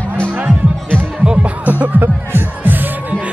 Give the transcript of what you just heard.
देख।